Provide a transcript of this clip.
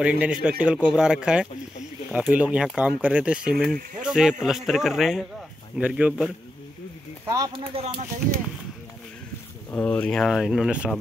और Indian spectacled cobra रखा है। काफ़ी लोग यहाँ काम कर रहे थे, सीमेंट से प्लास्टर कर रहे हैं घर के ऊपर। साफ नजर आना चाहिए। और यहाँ इन्होंने सांप।